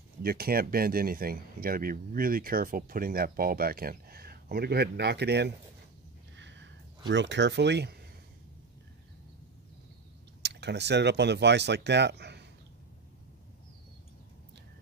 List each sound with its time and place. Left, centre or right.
0.2 s speech: right
6.3 s a sound: right
7.1 s speech: right
10.4 s speech: right